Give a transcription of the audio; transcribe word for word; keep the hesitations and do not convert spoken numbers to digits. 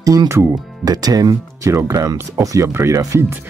into the ten kilograms of your broiler feeds.